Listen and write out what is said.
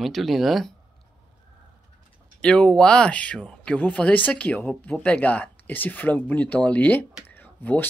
Muito linda, né? Eu acho que eu vou fazer isso aqui, ó. Vou pegar esse frango bonitão ali, vou